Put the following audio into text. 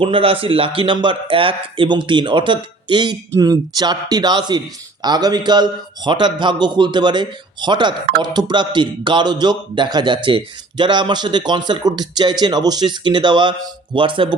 কন্যা রাশির lucky number 1 এবং 3। অর্থাৎ এই চারটি রাশির আগামীকাল হঠাৎ ভাগ্য খুলতে পারে, হঠাৎ অর্থপ্রাপ্তির গাঢ় যোগ দেখা যাচ্ছে। যারা আমার সাথে কনসাল্ট করতে চাইছেন, অবশ্যই স্ক্রিনে দেওয়া হোয়াটসঅ্যাপ।